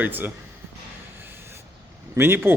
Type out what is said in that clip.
Мені похуй.